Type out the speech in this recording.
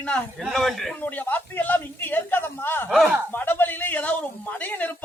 என்னவென்று? உன்னுடைய வார்த்தையெல்லாம் இங்கு ஏற்காதம்மா. மடவழியிலே ஏதாவது ஒரு மடையன்.